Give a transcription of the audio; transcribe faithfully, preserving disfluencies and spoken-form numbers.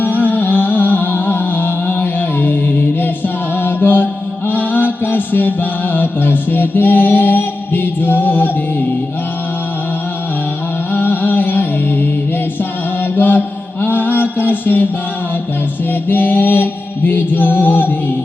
আয় রে সাগর, আকাশ বাতাস দেখবি যদি আয় রে সাগর, আকাশ বাতাস দেখবি যদি।